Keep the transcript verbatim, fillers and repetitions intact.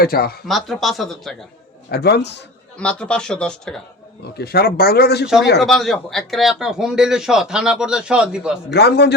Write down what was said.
এটা? মাত্র পাঁচ হাজার টাকা। অ্যাডভান্স? মাত্র পাঁচশো দশ টাকা। ওকে, সারা বাংলাদেশে কুরিয়ার? সমগ্র বাংলাদেশে একেবারে আপনার হোম ডেলিভারি সহ, থানা পর্যায়ে সহ দিব আজকে। গ্রামগঞ্জে।